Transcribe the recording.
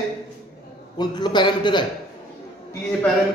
कोणतं पॅरामीटर आहे? टी हे पॅरामीटर.